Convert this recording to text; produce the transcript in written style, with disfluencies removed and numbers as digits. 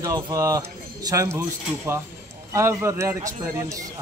Of Swayambhu Stupa. I have a rare experience.